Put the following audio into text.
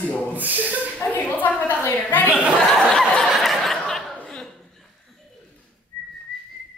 Okay, we'll talk about that later. Ready?